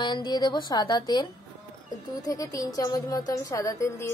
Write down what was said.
ময়ান দিয়ে দেবো সাদা তেল, 2 থেকে 3 চামচ মতো আমি সাদা তেল দিয়ে।